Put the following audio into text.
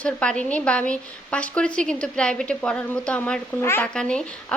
পারিনি বা আমি পাশ করেছি কিন্তু প্রাইভেটে পড়ার মতো আমার কোনো টাকা নেই।